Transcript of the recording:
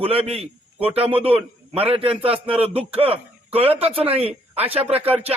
गुलाबी कोटामधून मराठ्यांचं असणारं दुःख कळतच नाही अशा प्रकारच्या.